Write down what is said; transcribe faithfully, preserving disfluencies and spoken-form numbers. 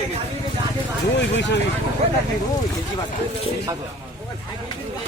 রুই রুই। রুই।